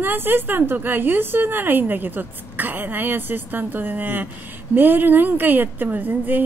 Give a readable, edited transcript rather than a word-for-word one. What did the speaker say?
のアシスタントが優秀ならいいんだけど、使えないアシスタントでね、メール何回やっても全然。